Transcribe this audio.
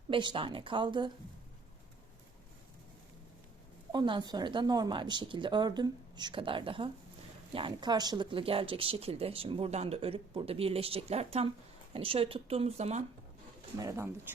5 tane kaldı. Ondan sonra da normal bir şekilde ördüm. Şu kadar daha. Yani karşılıklı gelecek şekilde. Şimdi buradan da örüp burada birleşecekler. Tam hani şöyle tuttuğumuz zaman kameradan da.